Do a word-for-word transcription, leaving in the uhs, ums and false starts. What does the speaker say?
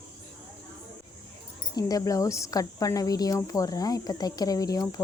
இந்த blouse cut பண்ண வீடியோவும் போடுறேன், இப்போ தைக்கிற வீடியோவும்.